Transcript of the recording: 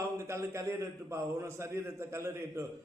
அவங்க கல்லறிட்டுப்பா, உன் சரீரத்தை கல்லறிட்டு.